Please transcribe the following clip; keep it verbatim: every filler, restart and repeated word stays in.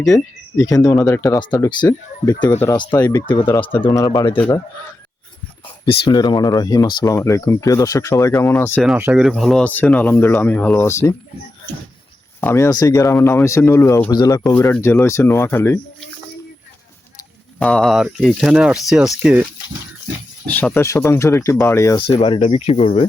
থেকে এখান থেকে ওনাদের একটা রাস্তা ঢুকছে, ব্যক্তিগত রাস্তা। এই ব্যক্তিগত রাস্তা দিয়ে ওনারা বাড়িতে যায়। বিসমিল্লাহির রহমানির রহিম। আসসালামু আলাইকুম প্রিয় দর্শক, সবাই কেমন আছেন? আশা করি ভালো আছেন। আলহামদুলিল্লাহ আমি ভালো আছি। আমি আছি, গ্রামের নাম হয়েছে নলুয়া, উপজেলা কবিরহাট, জেলা হয়েছে নোয়াখালী। আর এখানে আসছি আজকে সাতাশ শতাংশের একটি বাড়ি আছে, বাড়িটা বিক্রি করবে।